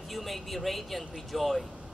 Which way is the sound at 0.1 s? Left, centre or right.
Centre.